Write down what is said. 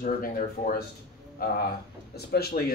Preserving their forest, especially.